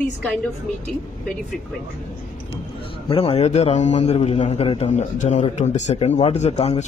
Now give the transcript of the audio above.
These kind of meeting very frequently. Madam, Ayodhya Rama Mandir will inaugurate on January 22nd. What is the Congress